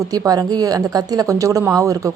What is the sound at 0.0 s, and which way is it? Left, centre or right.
A woman's voice, centre.